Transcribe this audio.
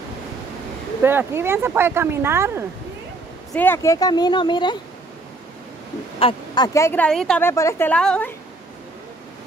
Pero aquí bien se puede caminar. Sí, aquí hay camino, mire. Aquí hay gradita, ve por este lado, ve.